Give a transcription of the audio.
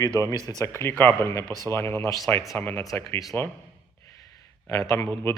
Відео міститься клікабельне посилання на наш сайт саме на це крісло. Там буде.